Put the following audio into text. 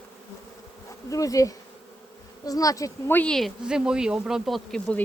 Друзі, значить, мої зимові обработки були.